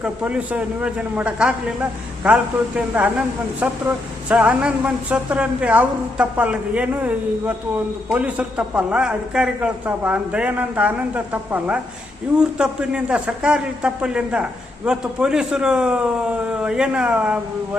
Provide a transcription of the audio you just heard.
Police ನಿಯೋಜನೆ ಮಾಡೋಕ್ಕಾಗಲಿಲ್ಲ. ಕಾಲು ತುಳಿತದಿಂದ 11 ಮಂದಿ ಸತ್ರು. 11 ಮಂದಿ ಸತ್ರು ಅಂದರೆ ಅವರು ತಪ್ಪಲ್ಲ. ಇದು ಏನು ಇವತ್ತು ಒಂದು ಪೊಲೀಸರು ತಪ್ಪಲ್ಲ, ಅಧಿಕಾರಿಗಳ ತಪ್ಪ, ದಯಾನಂದ ಆನಂದ ತಪ್ಪಲ್ಲ. ಇವ್ರ ತಪ್ಪಿನಿಂದ, ಸರ್ಕಾರಿ ತಪ್ಪಲ್ಲಿಂದ ಇವತ್ತು ಪೊಲೀಸರು ಏನು.